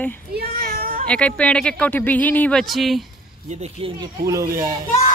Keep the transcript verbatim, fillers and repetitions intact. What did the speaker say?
एक ही पेड़ के कौठी बिही नहीं बची। ये देखिए इनके फूल हो गया है।